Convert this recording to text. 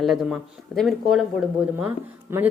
நல்லதுமா. அதேமாதிரி கோலம் போடும்போதுமா மஞ்சள்.